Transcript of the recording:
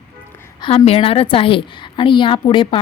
हा मिळणारच आहे. आणि यापुढे.